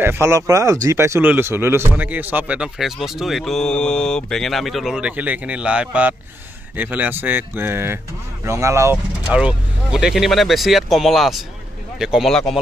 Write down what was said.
এফালৰ পৰা যি পাইছোঁ লৈ লৈছোঁ, মানে কি চব একদম ফ্ৰেছ বস্তু। এইটো বেঙেনা আমিতো ল'লোঁ, দেখিলে এইখিনি লাই পাত, এইফালে আছে ৰঙালাও, আৰু গোটেইখিনি মানে বেছি ইয়াত কমলা আছে। এই কমলা।